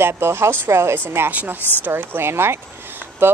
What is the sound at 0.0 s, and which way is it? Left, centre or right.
Speech, right.